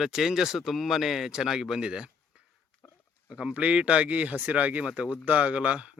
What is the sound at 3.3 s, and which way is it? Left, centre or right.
Speech, centre.